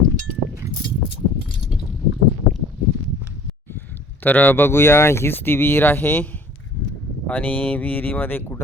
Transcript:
तर बघूया, हीच ती विहीर आहे आणि विहिरीमध्ये कुठं.